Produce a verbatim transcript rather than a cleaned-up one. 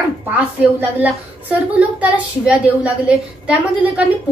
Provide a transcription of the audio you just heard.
वास येऊ लागला. सर्व लोक त्याला शिव्या देऊ लागले. त्यामधील एकाने.